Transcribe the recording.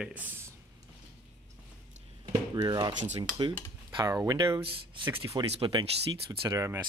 Rear options include power windows, 60/40 split bench seats with center